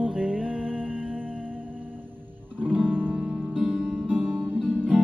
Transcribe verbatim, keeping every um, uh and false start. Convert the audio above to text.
Montréal.